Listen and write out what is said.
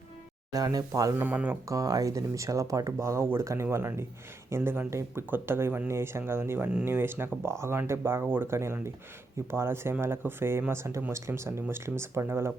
ఇలానే పాలను మనం ఒక 5 నిమిషాల పాటు బాగా ఉడకనివ్వాలండి. ఎందుకంటే ఇప్పుడు కొత్తగా ఇవన్నీ వేసాం కదండి, ఇవన్నీ వేసినాక బాగా అంటే బాగా ఉడకనివ్వాలండి. ఈ పాల సేమ్యాలకు ఫేమస్ అంటే ముస్లిమ్స్ అండి. ముస్లిమ్స్ పండుగల.